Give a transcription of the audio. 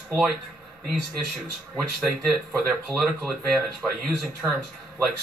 Exploit these issues, which they did for their political advantage by using terms like